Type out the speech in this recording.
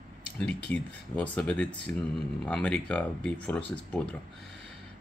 Lichid. O să vedeți, în America ei folosesc pudră.